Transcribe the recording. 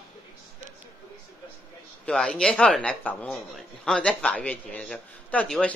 对啊，应该要有人来访问我们，然后在法院前面说，到底为什么？